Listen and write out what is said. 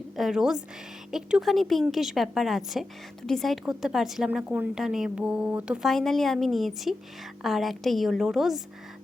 রোজ, একটুখানি পিঙ্কিশ ব্যাপার আছে। তো ডিসাইড করতে পারছিলাম না কোনটা নেব, তো ফাইনালি আমি নিয়েছি আর একটা ইয়েলো রোজ।